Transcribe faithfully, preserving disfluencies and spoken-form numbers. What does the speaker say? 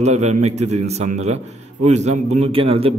vermektedir insanlara. O yüzden bunu genelde